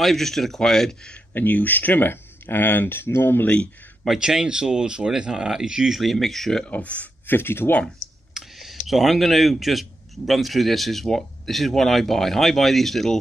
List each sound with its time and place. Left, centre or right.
0.0 s speech: centre
1.3 s speech: left
4.0 s speech: centre
6.6 s speech: centre
8.4 s speech: centre